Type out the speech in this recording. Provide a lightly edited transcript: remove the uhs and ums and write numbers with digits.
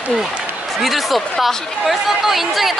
오, 믿을 수 없다. 벌써 또 인증이.